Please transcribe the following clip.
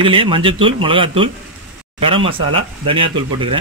இதுலேயே மஞ்சத்தூள், மிளகாத்தூள், கரம் மசாலா, தனியாத்தூள் போட்டுக்கிறேன்.